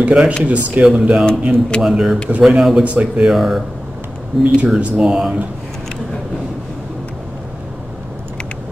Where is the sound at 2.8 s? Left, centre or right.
Right.